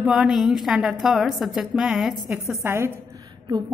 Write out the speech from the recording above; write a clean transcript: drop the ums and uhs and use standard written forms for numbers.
Morning, standard third, subject maths, exercise 2.